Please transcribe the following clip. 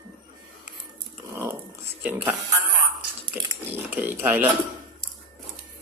哦，scan 卡，这个也可以开了。